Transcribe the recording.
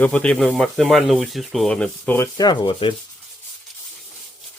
Його потрібно максимально в усі сторони порозтягувати.